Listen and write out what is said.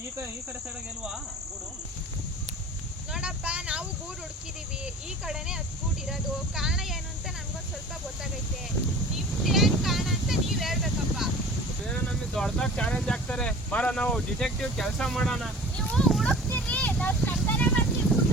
ಈ ಕಡೆ ಸೈಡಾಗ ಎಲ್ವಾ ಗೂಡು? ನೋಡಪ್ಪ, ನಾವು ಗೂಡು ಹುಡ್ಕಿದೀವಿ. ಈ ಕಡೆನೆ ಹತ್ ಗೂಡು ಇರೋದು. ಕಾರಣ ಏನು ಅಂತ ನಮ್ಗೊಂದ್ ಸ್ವಲ್ಪ ಗೊತ್ತಾಗೈತೆ. ನಿಮ್ದೇನ್ ಕಾರಣ ಅಂತ ನೀವ್ ಹೇಳ್ಬೇಕಪ್ಪ. ಬೇರೆ ನಮಗೆ ದೊಡ್ಡದಾಗಿ ಚಾಲೆಂಜ್ ಆಗ್ತಾರೆ. ಬಾರ, ನಾವು ಡಿಟೆಕ್ಟಿವ್ ಕೆಲಸ ಮಾಡೋಣ. ನೀವು ಹುಡುಕ್ತೀರಿ, ನಾವು ಸ್ಪರ್ಧನೆ ಮಾಡ್ತೀವಿ.